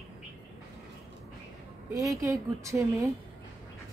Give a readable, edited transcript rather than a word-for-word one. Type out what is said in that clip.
एक एक गुच्छे में।